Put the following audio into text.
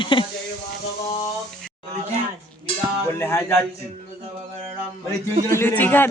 বললে হ্যাঁ যাচ্ছি। লুচি।